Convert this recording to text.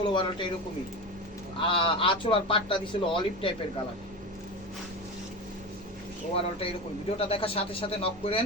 ওভারঅলটা এরকমই। আঁচল আর পাটটা দিছিল অলিভ টাইপের কালার। ওভারঅলটা এরকম। ভিডিওটা দেখার সাথে সাথে নক করেন।